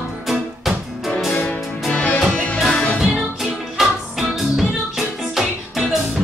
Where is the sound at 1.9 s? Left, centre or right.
Left.